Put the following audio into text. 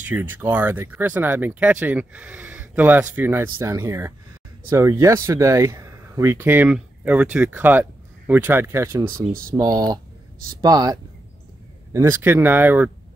Huge gar that Chris and I have been catching the last few nights down here. So yesterday we came over to the cut and we tried catching some small spot, and this kid and I were